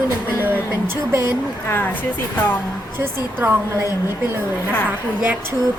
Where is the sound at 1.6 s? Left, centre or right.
Left.